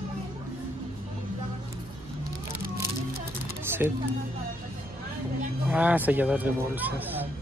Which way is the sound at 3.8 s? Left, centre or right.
Centre.